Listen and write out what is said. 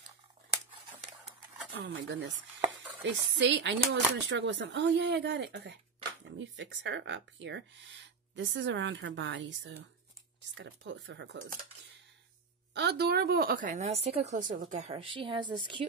Oh my goodness. They see, I knew I was going to struggle with some. Oh yeah, I got it. Okay. Let me fix her up here. This is around her body, so just got to pull it through her clothes. Adorable. Okay, now let's take a closer look at her. She has this cute